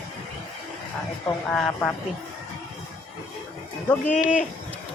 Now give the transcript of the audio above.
Itong puppy. Doggy!